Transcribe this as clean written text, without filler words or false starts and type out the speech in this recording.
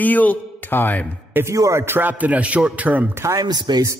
Real time. If you are trapped in a short-term time space,